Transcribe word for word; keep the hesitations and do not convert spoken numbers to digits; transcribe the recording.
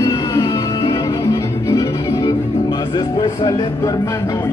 Mas después sale tu hermano.